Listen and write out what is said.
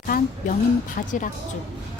간 명인 바지락죽.